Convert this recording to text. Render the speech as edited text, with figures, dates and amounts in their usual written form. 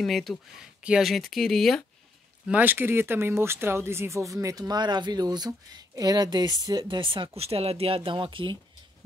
Que a gente queria, mas queria também mostrar o desenvolvimento maravilhoso. Era dessa costela de Adão aqui.